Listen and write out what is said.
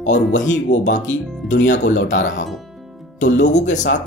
और वही वो बाकी दुनिया को लौटा रहा हो। तो लोगों के साथ।